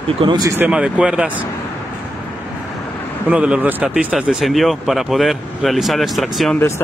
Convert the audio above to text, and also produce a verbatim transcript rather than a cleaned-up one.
Y con un sistema de cuerdas, uno de los rescatistas descendió para poder realizar la extracción de esta.